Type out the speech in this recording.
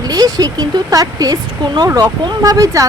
সে কিন্তু তার টেস্ট কোনো রকমভাবে।